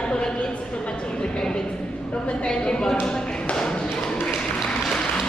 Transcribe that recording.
போகிற கிட்ஸ் ரொம்ப கைடன்ஸ். ரொம்ப thank you.